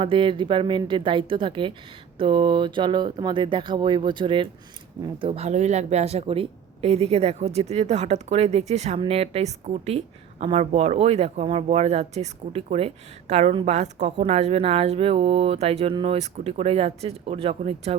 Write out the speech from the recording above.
আমাদের ডিপার্টমেন্টের দায়িত্ব থাকে। তো চলো তোমাদের দেখাবো এই বছরের, তো ভালোই লাগবে আশা করি। এইদিকে দেখো যেতে যেতে হঠাৎ করে দেখছি সামনে একটা স্কুটি, আমার বর, ওই দেখো আমার বর যাচ্ছে স্কুটি করে, কারণ বাস কখন আসবে না আসবে ও তাই জন্য স্কুটি করে যাচ্ছে, ওর যখন ইচ্ছা।